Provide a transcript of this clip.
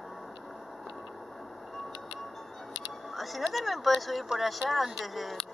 O si no, también podés subir por allá antes de.